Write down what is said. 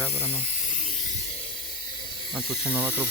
Прибрано. А тут ще нова трубка.